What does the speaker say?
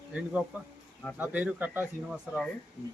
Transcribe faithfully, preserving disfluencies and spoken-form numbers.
ఏంటి గొప్ప, నా పేరు కట్టా శ్రీనివాసరావు.